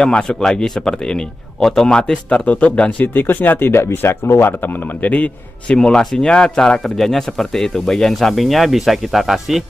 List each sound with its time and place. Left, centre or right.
0.0 s speech: centre
3.0 s speech: left
4.5 s a man's voice: left
5.8 s speech: centre